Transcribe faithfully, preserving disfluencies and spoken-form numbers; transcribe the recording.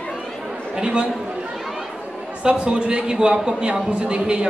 Anyone? सब सोच रहे हैं कि वो आपको अपनी आंखों से देखे या।